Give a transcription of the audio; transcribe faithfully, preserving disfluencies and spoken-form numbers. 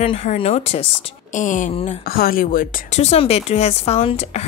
Her noticed in Hollywood. Thuso Mbedu has found